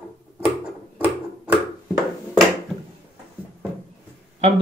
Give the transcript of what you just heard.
अब।